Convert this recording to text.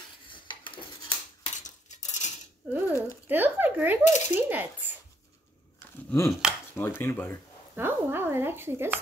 Ooh, they look like regular peanuts. Smell like peanut butter. Oh wow, it actually does.